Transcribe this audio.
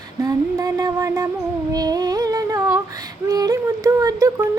నందనవనము వేళనో వేడి ముద్దు వద్దుకున్న.